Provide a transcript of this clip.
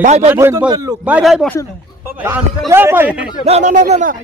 ভাই ভাই ভাই ভাই ভাই বসেন। না না না না না।